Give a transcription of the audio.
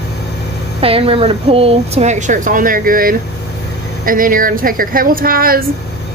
And remember to pull to make sure it's on there good. And then you're going to take your cable ties.